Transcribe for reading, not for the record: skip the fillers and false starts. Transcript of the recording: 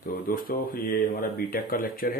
तो दोस्तों ये हमारा बीटेक का लेक्चर है।